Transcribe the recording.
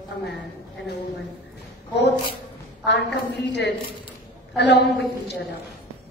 A man and a woman. Both are completed along with each other.